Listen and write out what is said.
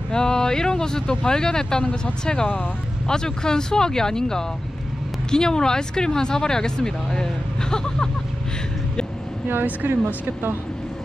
야, 이런 곳을 또 발견했다는 것 자체가 아주 큰 수확이 아닌가. 기념으로 아이스크림 한 사발이 하겠습니다. 예. 야, 아이스크림 맛있겠다.